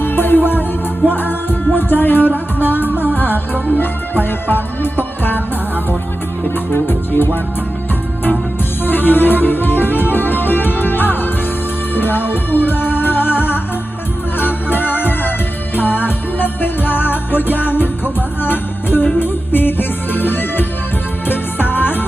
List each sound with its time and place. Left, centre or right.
0.0 s music: left
6.7 s music: left
8.8 s music: left